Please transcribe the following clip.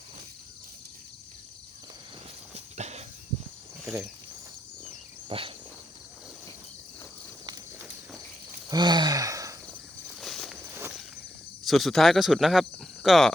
ไปเลย ไป สุดสุดท้ายก็สุดนะครับ ก็